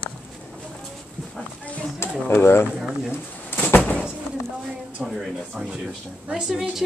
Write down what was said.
Hello. How are you? How are you? Tony Ray, nice to meet you. Christian. Nice to meet you.